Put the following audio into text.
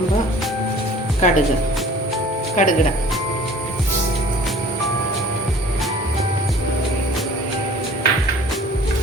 കടുകിടാം.